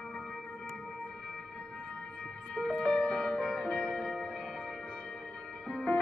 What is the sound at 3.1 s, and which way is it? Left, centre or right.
Music, centre.